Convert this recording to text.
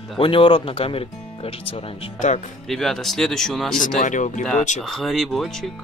Да. У него рот на камере кажется оранжевый. Так, ребята, следующий у нас это из Марио грибочек. Да, грибочек.